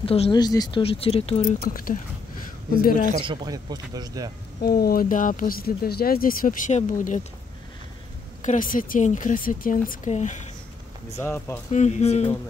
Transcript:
Должны же здесь тоже территорию как-то убирать. Хорошо пахнет после дождя. О, да, после дождя здесь вообще будет красотень, красотенская. И запах, и зеленый.